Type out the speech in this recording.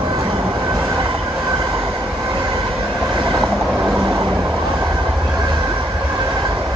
(no speech)